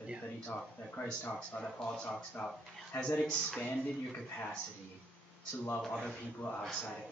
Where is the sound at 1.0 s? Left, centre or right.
Left.